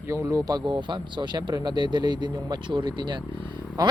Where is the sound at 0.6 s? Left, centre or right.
Right.